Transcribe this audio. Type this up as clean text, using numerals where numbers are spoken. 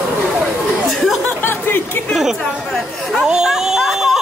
いけるじゃんこれ。お。